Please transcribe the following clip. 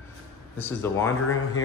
This is the laundry room here.